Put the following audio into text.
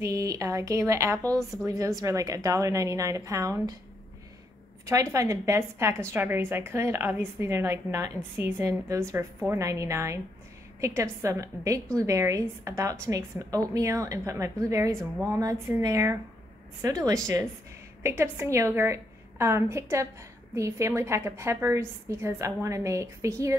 The Gala apples, I believe those were like $1.99 a pound. Tried to find the best pack of strawberries I could. Obviously, they're like not in season. Those were $4.99. Picked up some big blueberries, about to make some oatmeal and put my blueberries and walnuts in there. So delicious. Picked up some yogurt. Picked up the family pack of peppers because I want to make fajitas.